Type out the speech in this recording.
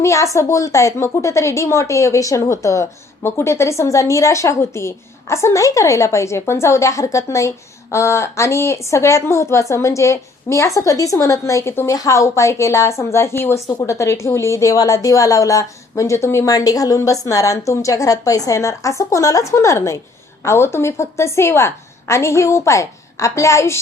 तुम्ही असं बोलतायत, मग कुठेतरी डिमोटिवेशन होतं, मग कुठेतरी समजा निराशा होती. असं नाही करायला पाहिजे. पण जाऊ द्या, हरकत नाही. आणि सगळ्यात महत्त्वाचं म्हणजे मी असं कधीच म्हणत नाही की तुम्ही हा उपाय केला, समजा ही वस्तू कुठंतरी ठेवली, देवाला दिवा लावला म्हणजे तुम्ही मांडी घालून बसणार आणि तुमच्या घरात पैसा येणार, असं कोणालाच होणार नाही. अहो, तुम्ही फक्त सेवा आणि ही उपाय आपल्या आयुष्य.